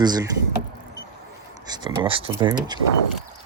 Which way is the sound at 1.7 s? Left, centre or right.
Centre.